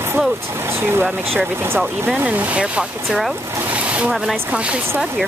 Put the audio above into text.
Float to make sure everything's all even and air pockets are out. And we'll have a nice concrete slab here.